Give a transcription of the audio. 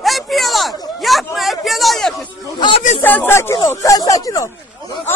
Hep yalan. Yapma, hep yalan yapıyorsun. Abi sen sakin ol, sen sakin ol.